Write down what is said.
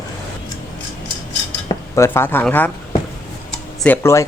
เปิดฝาถังครับ เสียบกลวย